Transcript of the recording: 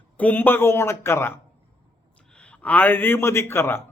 കുംഭകോണക്കറ, അഴിമതിക്കറ.